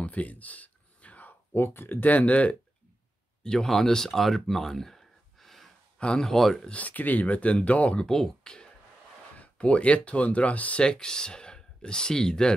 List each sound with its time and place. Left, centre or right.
0.0 s a sound: left
1.5 s speech: left
3.4 s speech: centre
5.9 s speech: left
6.2 s speech: centre
6.7 s speech: left
8.0 s speech: centre
9.4 s speech: left
10.8 s speech: left